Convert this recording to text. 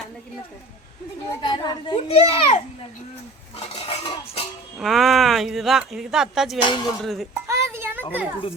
இதுதான், இதுக்கு தான் அத்தாச்சி வேணும்னு சொல்றது.